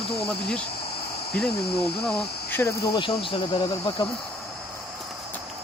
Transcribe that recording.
Da olabilir. Bilemiyorum ne olduğunu ama şöyle bir dolaşalım sizlerle beraber bakalım.